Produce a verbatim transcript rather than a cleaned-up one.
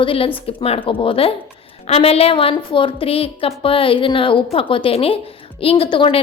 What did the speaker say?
ಇಲ್ಲ ಸ್ಕಿಪ್ ಮಾಡ್ಕೋಬೋದು. ಆಮೇಲೆ one four three cup ಇದನ್ನು ಉಪ್ಪು ಹಾಕೋತೇನೆ. ಹಿಂಗೆ ತೊಗೊಂಡೆ.